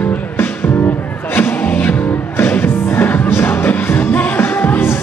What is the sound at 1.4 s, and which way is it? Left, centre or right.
Music, left.